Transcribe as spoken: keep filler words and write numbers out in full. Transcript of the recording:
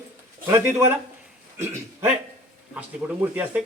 कळत नाही तुम्हाला? हे असली कुठं मूर्ती असते?